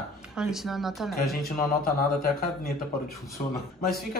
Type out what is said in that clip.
A gente não anota nada. Que a gente não anota nada, até a caneta parou de funcionar. Mas fica